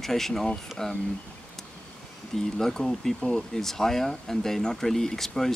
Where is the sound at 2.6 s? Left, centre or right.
Centre.